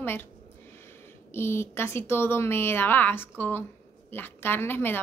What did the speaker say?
Comer y casi todo me daba asco, las carnes me daban.